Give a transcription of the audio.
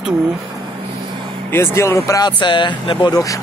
Jezdil do práce nebo do